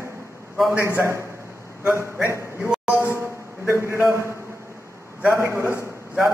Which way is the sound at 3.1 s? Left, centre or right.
Right.